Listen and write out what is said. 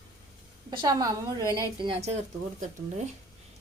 ഇപ്പോൾ ഷമാമ മുഴുവനായിട്ട് ഞാൻ ചേർത്ത് കൊടുത്തിട്ടുണ്ട്.